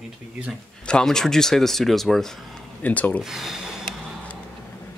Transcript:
Need to be using. So how much would you say the studio's worth in total?